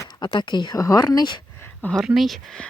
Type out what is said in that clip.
А такий гарний, гарний.